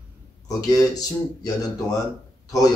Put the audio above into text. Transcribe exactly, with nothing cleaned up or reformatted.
거기에 십여 년 동안 더.